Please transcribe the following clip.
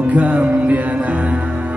Cambia nada.